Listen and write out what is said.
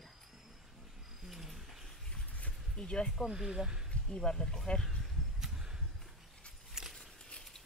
Y yo escondida iba a recoger.